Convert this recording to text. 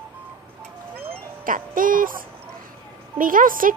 Got this. We got 6.